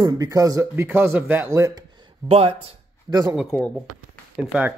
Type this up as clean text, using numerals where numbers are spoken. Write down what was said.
because of that lip, but it doesn't look horrible. In fact,